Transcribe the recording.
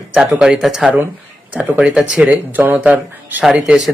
চাটুকারিতা ছাড়ুন, চাটুকারিতা ছেড়ে জনতার সারিতে এসে।